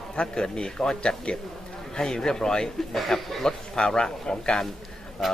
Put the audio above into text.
ถ้าเกิดมีก็จัดเก็บให้เรียบร้อยนะครับ ลดภาระของการ